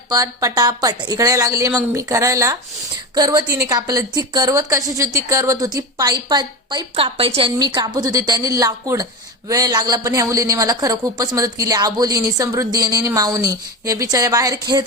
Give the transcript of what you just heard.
पट पटापट इकडे लागली मग मी करायला. करवतीने कापलं. ती करवत कशाची होती? करवत होती पाईप कापायची आणि मी कापत होते त्यांनी लाकूड. वेळ लागला, पण ह्या मुलीने मला खरं खूपच मदत केली. आबोलीनी, समृद्धीने आणि माऊनी. या बिचाऱ्या बाहेर खेळत.